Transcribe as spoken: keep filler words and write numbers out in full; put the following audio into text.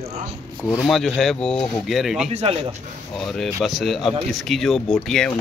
कोरमा जो है वो हो गया रेडी और बस अब इसकी जो बोटियाँ हैं।